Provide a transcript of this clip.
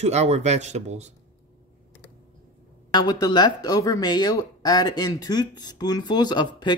To our vegetables. Now with the leftover mayo, add in 2 spoonfuls of